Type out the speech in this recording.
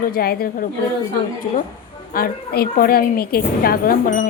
জায়েদের ঘর উপরে পুজো হচ্ছিলো। আর এরপরে আমি মেয়েকে একটু ডাকলাম, বললাম।